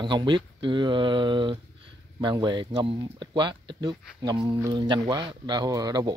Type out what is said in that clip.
Không biết cứ mang về ngâm ít quá, ít nước, ngâm nhanh quá, đau vội.